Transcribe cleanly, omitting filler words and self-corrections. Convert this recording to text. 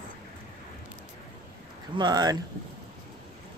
Come on.